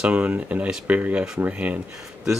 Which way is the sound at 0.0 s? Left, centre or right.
Centre.